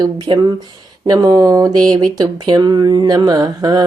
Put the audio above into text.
ತುಭ್ಯಂ ನಮೋ ದೇವಿ ತುಭ್ಯಂ ನಮಃ.